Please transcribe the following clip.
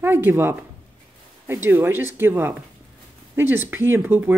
I give up. I do. I just give up. They just pee and poop wherever.